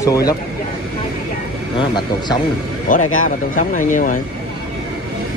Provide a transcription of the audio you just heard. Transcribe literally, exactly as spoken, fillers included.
Xui lắm. Đó, bạch tuộc sống. Ủa đại ca, bạch tuộc sống này nhiêu rồi?